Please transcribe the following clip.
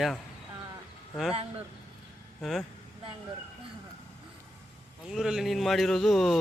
ಬ್ಯಾಂಗ್ಳೂರ್. ಹಾಂ. ಬ್ಯಾಂಗ್ಳೂರ್. ಮಂಗಳೂರಲ್ಲಿ ನೀನು ಮಾಡಿರೋದು.